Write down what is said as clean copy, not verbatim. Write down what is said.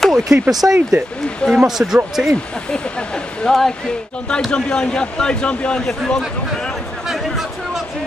Thought the keeper saved it. He must have dropped it in. Like it. Dave's on behind you. Dave's on behind you if you want.